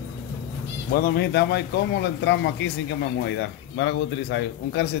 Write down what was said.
Bueno, mi gente, vamos a ver cómo lo entramos aquí sin que me muerda. Van a utilizar un calcetín.